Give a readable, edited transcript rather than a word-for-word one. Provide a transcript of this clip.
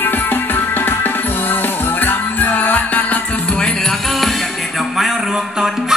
โอ้ดำเนินนั่นละสวยเหลือเกินอยากเด็ดดอกไม้รวงต้น